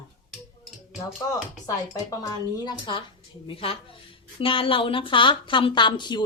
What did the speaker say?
แล้วก็ใส่ไปประมาณนี้นะคะ เห็นไหมคะ งานเรานะคะทำตามคิว